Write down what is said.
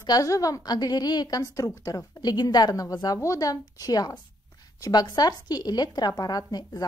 Расскажу вам о галерее конструкторов легендарного завода ЧИАЗ, Чебоксарский электроаппаратный завод.